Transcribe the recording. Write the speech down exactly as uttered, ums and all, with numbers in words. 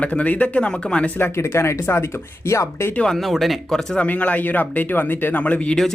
നടക്കുന്നത്, ഇതൊക്കെ നമുക്ക് മനസ്സിലാക്കിയെടുക്കാനായിട്ട് സാധിക്കും. ഈ അപ്ഡേറ്റ് വന്ന ഉടനെ, കുറച്ച് സമയങ്ങളായി ഈ ഒരു അപ്ഡേറ്റ് വന്നിട്ട് നമ്മൾ വീഡിയോ.